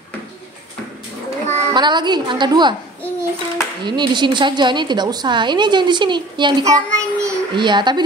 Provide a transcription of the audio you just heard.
Mana lagi? Angka 2. Ini sama. Ini di sini saja, ini tidak usah. Ini aja yang di sini, yang di Sama ini. Iya, tapi.